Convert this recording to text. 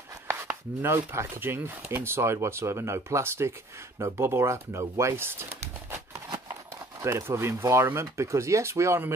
No packaging inside whatsoever, no plastic, no bubble wrap, no waste. Better for the environment because yes, we are in the